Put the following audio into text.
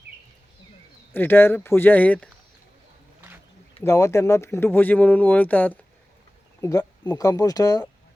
Retire फौजी आहेत. गावात त्यांना पिंटू फौजी म्हणून ओळखतात. मुक्काम पोस्ट.